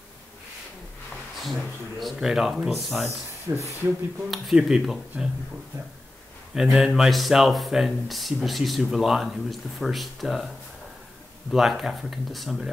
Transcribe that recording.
Straight off both sides. A few people? A few people, yeah. Yeah. And then myself and Sibusiso Vilane, who was the first black African to summit.